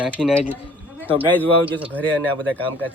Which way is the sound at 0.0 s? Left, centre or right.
Centre.